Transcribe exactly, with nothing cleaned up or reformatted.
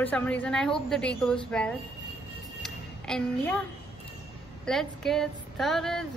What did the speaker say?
For some reason, I hope the day goes well. And yeah, let's get started.